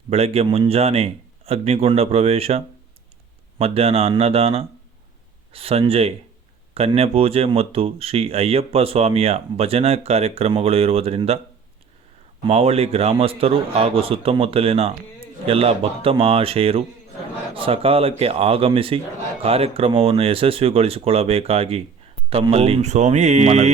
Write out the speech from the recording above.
ಬೆಳಗ್ಗೆ ಮುಂಜಾನೆ ಅಗ್ನಿಕುಂಡ ಪ್ರವೇಶ, ಮಧ್ಯಾಹ್ನ ಅನ್ನದಾನ, ಸಂಜೆ ಕನ್ಯಾಪೂಜೆ ಮತ್ತು ಶ್ರೀ ಅಯ್ಯಪ್ಪ ಸ್ವಾಮಿಯ ಭಜನಾ ಕಾರ್ಯಕ್ರಮಗಳು ಇರುವುದರಿಂದ ಮಾವಳ್ಳಿ ಗ್ರಾಮಸ್ಥರು ಹಾಗೂ ಸುತ್ತಮುತ್ತಲಿನ ಎಲ್ಲ ಭಕ್ತ ಮಹಾಶಯರು ಸಕಾಲಕ್ಕೆ ಆಗಮಿಸಿ ಕಾರ್ಯಕ್ರಮವನ್ನು ಯಶಸ್ವಿಗೊಳಿಸಿಕೊಳ್ಳಬೇಕಾಗಿ ತಮ್ಮಲ್ಲಿ ಸ್ವಾಮಿ ಮನವಿ.